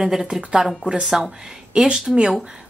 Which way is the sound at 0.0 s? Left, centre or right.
Centre.